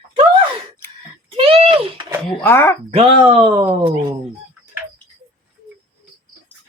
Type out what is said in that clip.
2, 3. Bua. Go!